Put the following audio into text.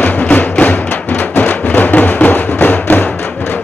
(no speech)